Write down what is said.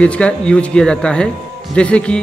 का यूज किया जाता है, जैसे कि।